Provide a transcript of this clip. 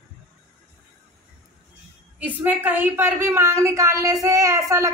इसमें कहीं पर भी मांग निकालने से ऐसा।